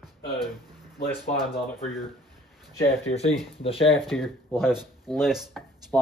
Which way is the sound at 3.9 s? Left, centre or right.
Centre.